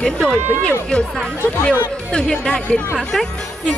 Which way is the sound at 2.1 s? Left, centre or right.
Centre.